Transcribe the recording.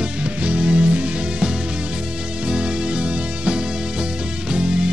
(no speech)